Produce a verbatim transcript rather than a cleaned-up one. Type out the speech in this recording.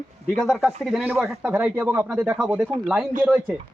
বিকাশদার কাছ থেকে জেনে নেবো এক একটা ভ্যারাইটি এবং আপনাদের দেখাবো। দেখুন, লাইন দিয়ে রয়েছে।